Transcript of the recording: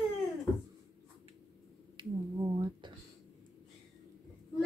Вот.